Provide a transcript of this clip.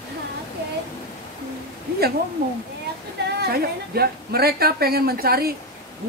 Oke. Iya ngomong. Ya, Mereka pengen mencari.